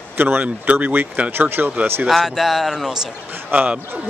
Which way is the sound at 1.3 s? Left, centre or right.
Right.